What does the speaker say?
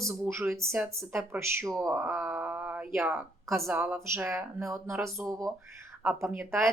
Звужується, це те, про що я казала вже неодноразово. А пам'ятаєте,